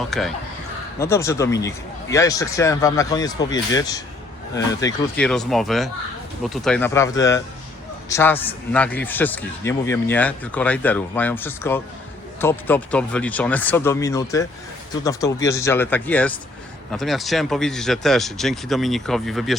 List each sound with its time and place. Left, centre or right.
0.1 s a man's voice: centre